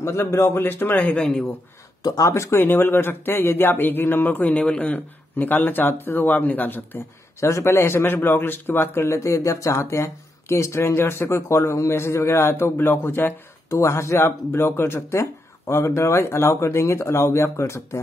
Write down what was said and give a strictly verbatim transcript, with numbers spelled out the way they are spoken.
मतलब block list में रहेगा ही नहीं वो। तो आप इसको इनेबल कर सकते हैं। यदि आप एक एक नंबर को इनेबल निकालना चाहते हैं तो वो आप निकाल सकते हैं। सबसे पहले S M S block list की बात कर लेते हैं। यदि आप चाहते हैं कि स्ट्रेंजर से कोई कॉल मैसेज वगैरह आए तो ब्लॉक हो जाए तो वहां से आप ब्लॉक कर सकते हैं, और अगर अदरवाइज अलाउ कर देंगे तो अलाउ भी आप कर सकते हैं।